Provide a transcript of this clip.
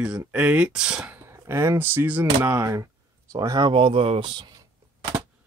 Season 8, and Season 9. So I have all those.